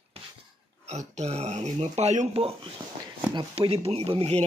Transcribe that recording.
At may mga payong po na pwede pong ipamigay.